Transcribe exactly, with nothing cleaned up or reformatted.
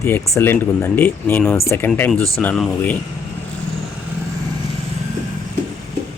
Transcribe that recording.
ఎక్సలెంట్గా ఉందండి. నేను సెకండ్ టైం చూస్తున్నాను మూవీ.